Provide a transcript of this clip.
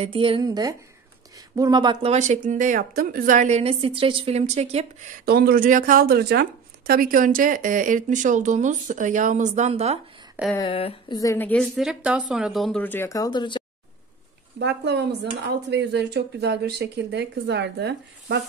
Diğerini de burma baklava şeklinde yaptım. Üzerlerine streç film çekip dondurucuya kaldıracağım. Tabii ki önce eritmiş olduğumuz yağımızdan da üzerine gezdirip daha sonra dondurucuya kaldıracağım. Baklavamızın altı ve üzeri çok güzel bir şekilde kızardı.